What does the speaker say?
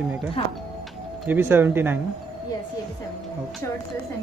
में क्या? हाँ। ये भी 79 में? यस, ये भी 79। शर्ट्स है।